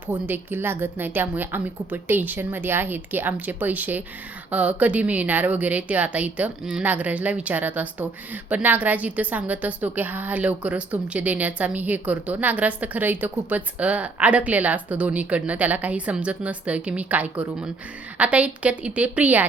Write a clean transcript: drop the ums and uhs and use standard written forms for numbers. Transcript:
Phone देखील लागत नाही. त्यामुळे आम्ही खूप टेन्शनमध्ये आहेत की आमचे पैसे कधी मिळणार वगैरे. ते आता इथं नागराजला विचारत असतो. पण नागराज इथं सांगत असतो की हा हा लवकरच तुमचे देण्याचा मी हे करतो. नागराज तर खरं इथं खूपच अडकलेला असतो दोन्हीकडनं, त्याला काही समजत नसतं की मी काय करू म्हणून. आता इतक्यात इथे प्रिया.